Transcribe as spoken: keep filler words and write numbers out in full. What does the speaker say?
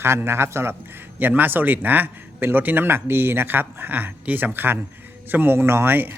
คัญนะครับสำหรับยันมาโซลิดนะ เป็นรถที่น้ำหนักดีนะครับอ่ะที่สำคัญชั่วโมงน้อย